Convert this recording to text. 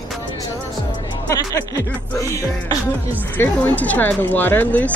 You're so bad. We're going to try the Waterloo.